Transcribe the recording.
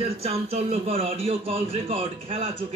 চাঞ্চল্যকর audio call record খেলা চোখে।